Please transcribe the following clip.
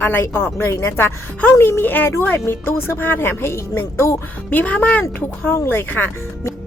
อะไรออกเลยนะจ๊ะ ห้องนี้มีแอร์ด้วย มีตู้เสื้อผ้าแถมให้อีกหนึ่งตู้ มีผ้าม่านทุกห้องเลยค่ะ